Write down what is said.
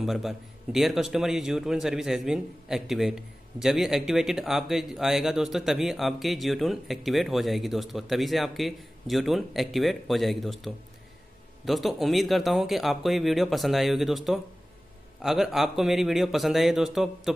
Number पर। Dear customer, ये Jio tune service has been activate. जब ये एक्टिवेटेड आपके आएगा दोस्तों तभी आपके जियो ट्यून एक्टिवेट हो जाएगी दोस्तों, तभी से आपकी जियो ट्यून एक्टिवेट हो जाएगी दोस्तों। दोस्तों उम्मीद करता हूँ कि आपको ये वीडियो पसंद आई होगी दोस्तों। अगर आपको मेरी वीडियो पसंद आई है दोस्तों तो।